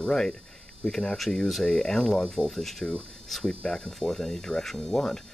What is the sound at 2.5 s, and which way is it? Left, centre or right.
Speech, centre.